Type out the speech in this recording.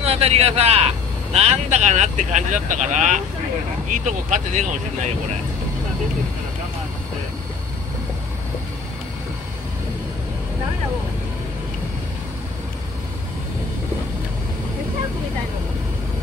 のあたりがさ、なんだかなって感じだったから、いいとこ勝ってねえかもしれないよこれ。今出てるから我慢して。ダメだもう。シャークみたいなの。